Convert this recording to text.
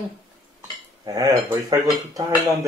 But if I go to Thailand.